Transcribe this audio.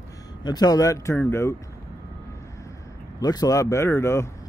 That's how that turned out. Looks a lot better though.